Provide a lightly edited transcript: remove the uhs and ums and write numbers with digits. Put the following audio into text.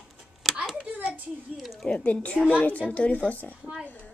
I could do that to you. It have been 2 minutes and 34 seconds. Tyler.